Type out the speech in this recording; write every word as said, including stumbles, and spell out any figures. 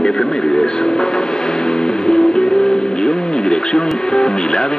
Efemérides. Guión y dirección, Milad.